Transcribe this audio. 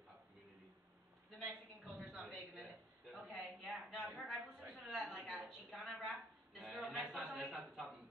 Hop community. The Mexican culture is not big in the. Yeah, definitely. Okay, yeah. No, I've listened to some of that, like Chicana rap. This girl in high Yeah, and that's not school told me. the top.